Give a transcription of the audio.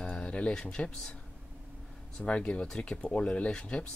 Relationships. Så velger vi å trykke på All Relationships.